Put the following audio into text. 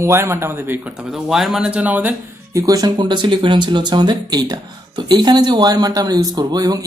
Y এর মানটা আমাদের বের করতে হবে। তো ওয়াই এর মানের জন্য আমাদের ইকুয়েশন কোনটা ছিল? ইকুয়েশন ছিল হচ্ছে আমাদের এইটা। তো এইখানে যে ওয়াই এর মানটা আমরা ইউজ করবো এবং